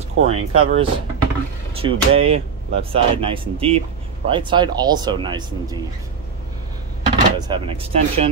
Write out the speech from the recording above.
Corian covers, 2 bay, left side nice and deep, right side also nice and deep. It does have an extension.